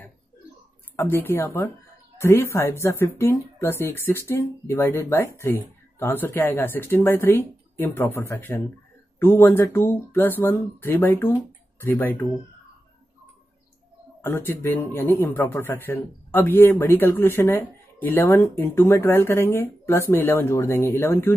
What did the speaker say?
अब देखिए यहाँ पर 3 5 ज़ा 15 प्लस 1 16 डिवाइडेड by 3, तो आंसर क्या आएगा 16/3 improper fraction. 2 1 ज़ा 2 प्लस 1 3/2 3/2 अनुचित भिन्न यानी इम्प्रॉपर फ्रैक्शन। अब ये बड़ी कैलकुलेशन है, 11 इंटू में 12 करेंगे प्लस में 11 जोड़ देंगे, 11 क्यों?